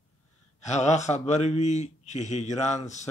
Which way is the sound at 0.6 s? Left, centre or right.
Left.